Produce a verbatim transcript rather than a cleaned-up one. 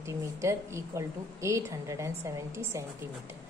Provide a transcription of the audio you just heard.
Centimeter equal to eight hundred and seventy centimeter.